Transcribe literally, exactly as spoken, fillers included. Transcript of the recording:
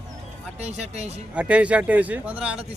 अठ्ठ्याऐंशी अठ्ठ्याऐंशी. अठ्ठ्याऐंशी अठ्ठ्याऐंशी. पंधरा अडतीस.